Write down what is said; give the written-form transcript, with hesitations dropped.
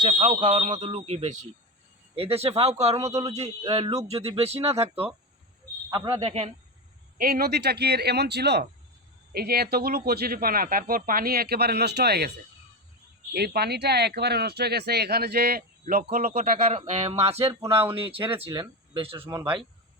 ফাউ খাওয়ার মতো লোকই বেশি। এই দেশে ফাউ খাওয়ার মতো লোক যদি বেশি না থাকতো, আপনারা দেখেন এই নদীটা কি এমন ছিল? এই যে এতগুলো কচুরিপানা, তারপর পানি একেবারে নষ্ট হয়ে গেছে। এই পানিটা একেবারে নষ্ট হয়ে গেছে। এখানে যে লক্ষ লক্ষ টাকার মাছের পোনা উনি ছেড়েছিলেন বেস্টার সুমন ভাই।